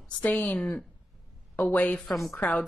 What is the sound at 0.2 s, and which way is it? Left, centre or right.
Speech, left.